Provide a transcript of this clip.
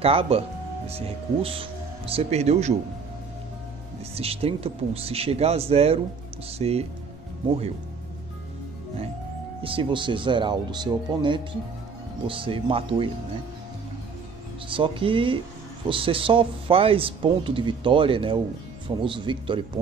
Acaba esse recurso, você perdeu o jogo. Desses 30 pulsos, se chegar a zero, você morreu, né? E se você zerar o do seu oponente, você matou ele, né? Só que você só faz ponto de vitória, né? O famoso victory.